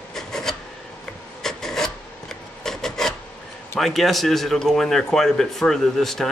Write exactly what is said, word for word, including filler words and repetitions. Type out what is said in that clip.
My guess is it'll go in there quite a bit further this time.